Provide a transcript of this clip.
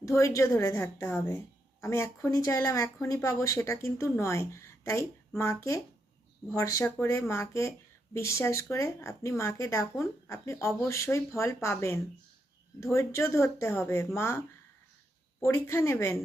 ধৈর্য ধরে থাকতে হবে। আমি এক্ষুনি চাইলাম এক্ষুনি পাবো, সেটা কিন্তু নয়। তাই মাকে ভরসা করে, মাকে বিশ্বাস করে আপনি মাকে ডাকুন, আপনি অবশ্যই ফল পাবেন। ধৈর্য ধরতে হবে, মা পরীক্ষা নেবেন।